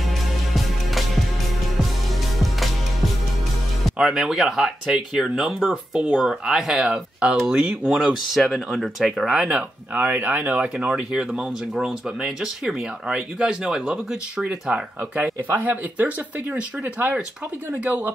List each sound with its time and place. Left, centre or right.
2.3 s music: centre
4.0 s speech: centre
6.8 s speech: centre
7.9 s speech: centre
9.4 s speech: centre
17.8 s speech: right